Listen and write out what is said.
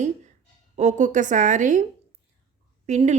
ఒక్కొక్కసారి పిండి.